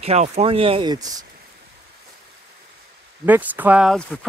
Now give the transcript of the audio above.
California, it's mixed clouds, but